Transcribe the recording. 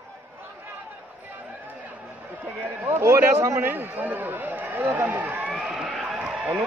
اوہ رہیا سامنے۔ اوہنوں۔